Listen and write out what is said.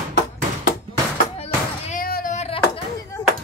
Ellos lo va a rascar.